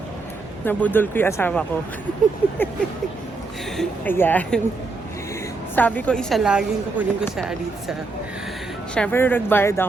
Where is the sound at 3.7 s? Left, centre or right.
Centre.